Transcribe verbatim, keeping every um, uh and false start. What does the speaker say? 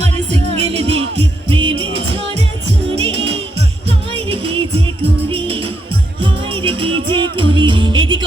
Single দেখে প্রেমের ছড়া ছড়ি, হায় রে কি যে করি, হায় রে কি যে করি। এদিকে।